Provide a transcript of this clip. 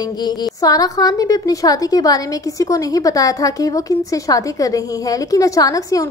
सारा खान ने भी अपनी शादी के बारे में किसी को नहीं बताया था कि वो किन से शादी कर रही हैं, लेकिन अचानक से।